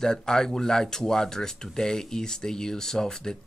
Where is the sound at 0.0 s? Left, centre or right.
Centre.